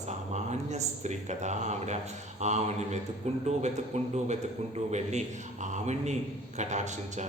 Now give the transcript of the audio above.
సామాన్య స్త్రీ కదా ఆవిడ. ఆవిడని వెతుక్కుంటూ వెతుక్కుంటూ వెతుక్కుంటూ వెళ్ళి ఆవిడ్ని కటాక్షించారు.